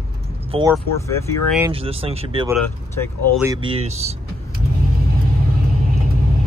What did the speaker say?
400, 450 range. This thing should be able to take all the abuse.